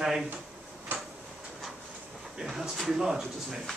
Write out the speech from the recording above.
It has to be larger, doesn't it?